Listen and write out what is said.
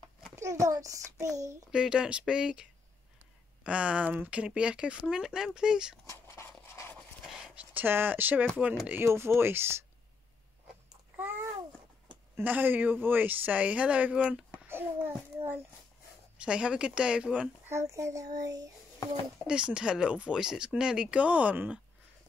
Blue don't speak. Blue don't speak. Can you be Echo for a minute then, please? To show everyone your voice. Ow. No, your voice. Say hello, everyone. Hello, everyone. Say have a good day, everyone. Have a good day, everyone. Listen to her little voice. It's nearly gone.